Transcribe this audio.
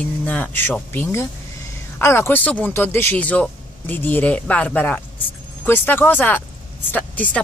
In shopping. Allora a questo punto ho deciso di dire: Barbara, questa cosa ti sta